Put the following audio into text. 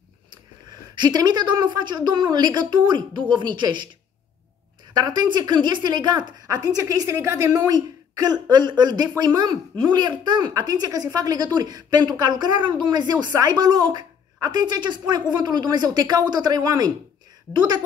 Și trimite Domnul, face Domnul legături duhovnicești. Dar atenție când este legat, atenție că este legat de noi, că îl defăimăm, nu-l iertăm. Atenție că se fac legături pentru ca lucrarea lui Dumnezeu să aibă loc. Atenție ce spune cuvântul lui Dumnezeu, te caută trei oameni. Du-te cu